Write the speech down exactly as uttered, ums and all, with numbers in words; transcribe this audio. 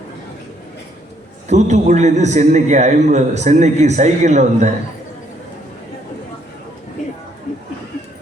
தூத்துக்குடியிலேருந்து சென்னைக்கு ஐம்பது சென்னைக்கு சைக்கிளில் வந்தேன்.